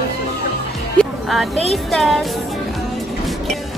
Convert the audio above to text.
Taste test.